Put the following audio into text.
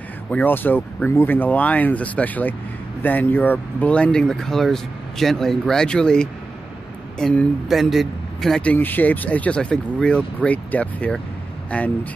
When you're also removing the lines especially, then you're blending the colors gently and gradually in bended connecting shapes. It's just, I think, real great depth here. And